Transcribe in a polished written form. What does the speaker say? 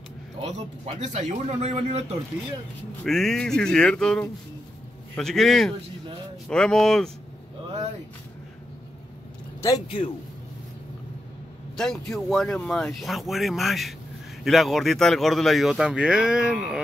Todo, ¿cuál desayuno? No iba ni una tortilla. Sí, sí es cierto, ¿no? No, chiquinín. Nos vemos. Bye. Thank you. Thank you very much. ¿Cuál very much? Y la gordita del gordo le ayudó también.